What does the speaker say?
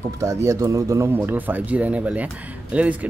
आपको बता दिया दोनों दोनों मॉडल 5G रहने वाले हैं। अगर इसके